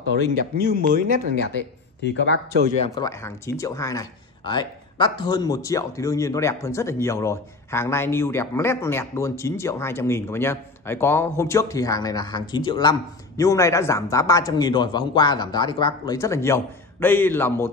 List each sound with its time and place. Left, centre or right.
0.4 s speech: right
2.0 s speech: left
3.0 s speech: centre